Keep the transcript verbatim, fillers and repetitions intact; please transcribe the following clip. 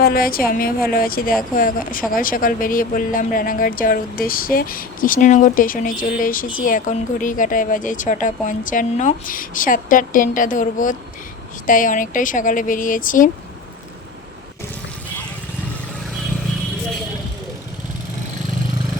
ভালো আছি, আমিও ভালো আছি। দেখো, এখন সকাল সকাল বেরিয়ে পড়লাম রানাঘাট যাওয়ার উদ্দেশ্যে। কৃষ্ণনগর স্টেশনে চলে এসেছি। এখন ঘড়ির কাঁটায় বাজে ছটা পঞ্চান্ন। সাতটার ট্রেনটা ধরবো, তাই অনেকটাই সকালে বেরিয়েছি।